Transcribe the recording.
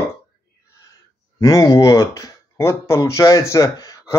Ну вот. Вот получается.